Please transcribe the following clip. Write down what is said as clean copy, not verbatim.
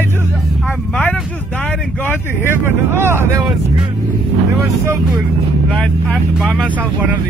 I might have just died and gone to heaven. Oh, that was good. That was so good. Right, I have to buy myself one of these.